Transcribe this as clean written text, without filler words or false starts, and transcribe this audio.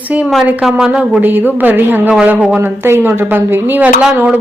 ಮಾರಿಕಾಂಬನ ಗುಡಿ ಇದು. ಬರ್ರಿ, ಹಂಗ ಒಳಗೆ ಹೋಗೋಣಂತ. ಈಗ ನೋಡ್ರಿ, ಬಂದ್ವಿ. ನೀವೆಲ್ಲ.